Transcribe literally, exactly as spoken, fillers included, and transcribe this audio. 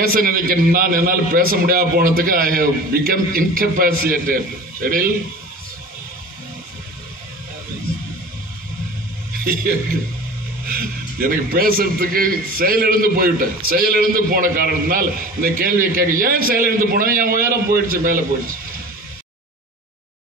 பேச நினைக்கிறேன் நான், என்னால் பேச முடியாத போனதுக்கு I have become incapacitated. எடில் எனக்கு பேசுறதுக்கு செயலிழந்து போய்விட்டேன். செயலிழந்து போன காரணத்தினால் இந்த கேள்வியை கேட்க, ஏன் செயலிழந்து போனா? என் உயரம் போயிடுச்சு, மேலே போயிடுச்சு.